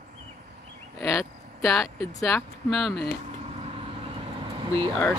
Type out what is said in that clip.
At that exact moment, we are